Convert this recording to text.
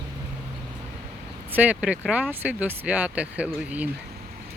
Це прикраси до свята Хеллоуін.